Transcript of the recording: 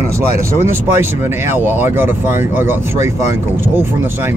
Minutes later. So in the space of an hour, I got three phone calls, all from the same